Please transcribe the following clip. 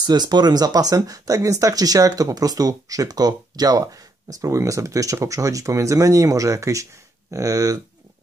Ze sporym zapasem, tak więc tak czy siak to po prostu szybko działa. Spróbujmy sobie tu jeszcze poprzechodzić pomiędzy menu, może jakieś.